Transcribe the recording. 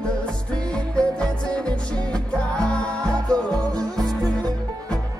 The street, they're dancing in Chicago.